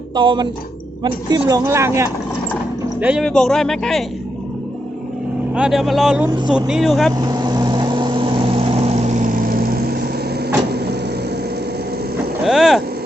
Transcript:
ตอมันทิ่มลงข้างล่างเนี่ย เดี๋ยวจะไปโบกร้อยแม็กให้ เดี๋ยวมารอลุ้นสูตรนี้ดูครับ เออ